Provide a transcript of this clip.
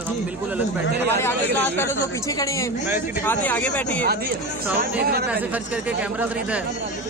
हम बिल्कुल अलग बैठे हैं। हमारे आधे क्लास पहले तो पीछे खड़े हैं, आधे आगे बैठे हैं। साउथ ने इतने पैसे खर्च करके कैमरा खरीदा है।